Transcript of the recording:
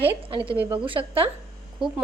आणि तुम्ही बघू शकता खूप.